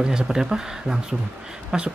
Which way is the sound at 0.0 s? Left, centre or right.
Centre.